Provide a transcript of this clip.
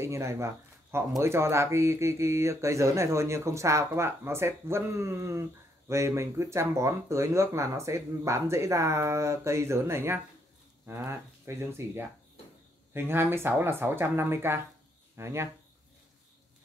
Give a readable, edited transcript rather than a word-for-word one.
Như này và họ mới cho ra cái cây dớn này thôi, nhưng không sao các bạn, nó sẽ vẫn về mình cứ chăm bón tưới nước là nó sẽ bám rễ ra cây dớn này nhá. Đấy, cây dương xỉ đấy ạ. Hình 26 là 650k. Đấy nhá.